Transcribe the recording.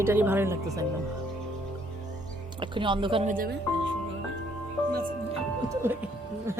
এটারই ভালোই লাগতেছে একদম। এক্ষুনি অন্ধকার হয়ে যাবে।